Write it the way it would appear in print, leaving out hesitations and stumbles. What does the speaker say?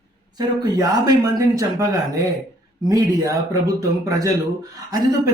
సరే, ఒక 50 మందిని చంపగానే మీడియా, ప్రభుత్వం, ప్రజలు అదేదో.